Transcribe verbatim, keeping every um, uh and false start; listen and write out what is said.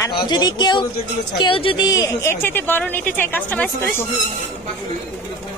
যদি কেউ কেউ যদি এর চাইতে বড় নিতে চায় কাস্টমাইজ করে।